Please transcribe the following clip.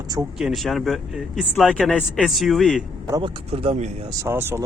Çok geniş yani böyle, it's like an SUV. Araba kıpırdamıyor ya sağa sola.